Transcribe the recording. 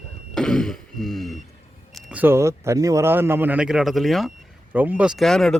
So தண்ணி வராதுன்னு நம்ம நினைக்கிற இடத்துலையும் ரொம்ப ஸ்கேன் எடுத்து.